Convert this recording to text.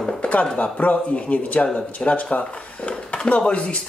K2 Pro i ich niewidzialna wycieraczka. Nowość z ich